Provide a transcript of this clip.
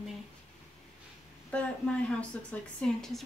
Me. But my house looks like Santa's.